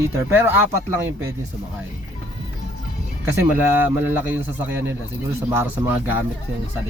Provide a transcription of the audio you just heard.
Pero apat lang yung pwedeng sumakay. Kasi malalaki yung sasakyan nila. Siguro sa mga gamit yung sa